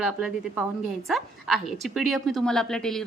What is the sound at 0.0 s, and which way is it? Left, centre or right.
A woman's voice, centre.